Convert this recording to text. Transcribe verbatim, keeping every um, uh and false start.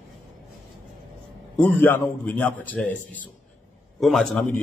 Wowia na wode w'ani akɔkyerɛ S P so. Wo ma kyena me.